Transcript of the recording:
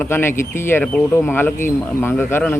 مالکاں نے کیتی ہے رپورٹ، اوہ مالک ہی منگ کرن۔